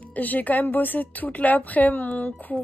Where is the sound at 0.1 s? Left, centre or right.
Left.